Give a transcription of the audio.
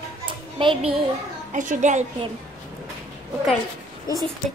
Maybe I should help him. Okay, this is the